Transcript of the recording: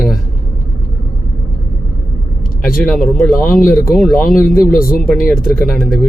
Actually நம்ம ரொம்ப லாங்கில் இருக்கோம். லாங்கில் இருந்து இவ்வளோ ஜூம் பண்ணி எடுத்திருக்கேன் நான் இந்த.